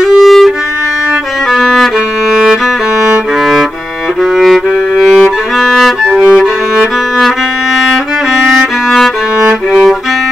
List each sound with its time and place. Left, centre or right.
0.0 s violin: centre
1.5 s music: centre
4.4 s music: centre
8.4 s music: centre
9.7 s music: centre